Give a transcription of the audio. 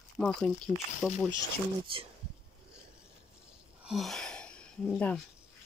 Махоньким чуть побольше, чем эти. Да.